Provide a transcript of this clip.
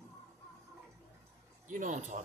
You know what I'm talking.